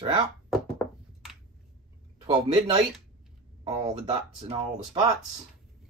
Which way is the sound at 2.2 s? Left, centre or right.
Right.